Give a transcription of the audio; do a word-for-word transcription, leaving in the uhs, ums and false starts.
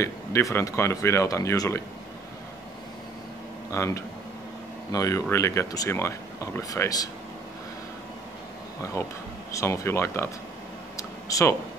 Different kind of video than usually. And now you really get to see my ugly face. I hope some of you like that. So,